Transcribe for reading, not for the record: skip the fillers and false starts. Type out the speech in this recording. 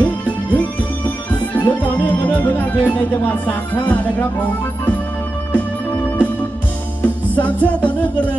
เดี๋ยวต่อเนื่องกันด้วยผลงานเพลงในจังหวัดสามชาตินะครับผม สามชาติต่อเนื่องกันเลย